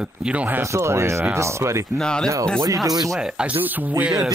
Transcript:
You don't have to point it out. You're just sweaty. No, that's not sweat. I swear.